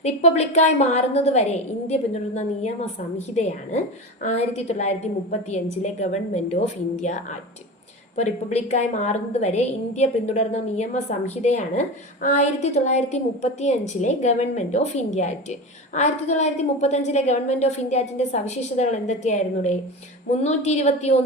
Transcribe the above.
റിപ്പബ്ലിക്കായി മാറുന്നതുവരെ India പിന്തുടർന്ന നിയമ സംഹിതയാണ് 1935-ലെ government of India act. അപ്പോൾ റിപ്പബ്ലിക്കായി മാറുന്നത് വരെ ഇന്ത്യ പിന്തുടർന്ന നിയമ സംഹിതയാണ് 1935-ലെ government of India act. 1935-ലെ government of India ആക്ടിന്റെ സവിശേഷതകൾ എന്തൊക്കെയായിരുന്നു? 321.